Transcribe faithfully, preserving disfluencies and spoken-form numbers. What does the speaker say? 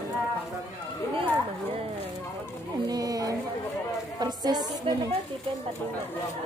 Ini rumahnya. Ini persis gini. Tipe empat lima.